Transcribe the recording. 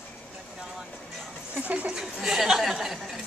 But we got along pretty well.